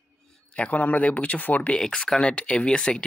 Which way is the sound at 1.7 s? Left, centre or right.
Centre.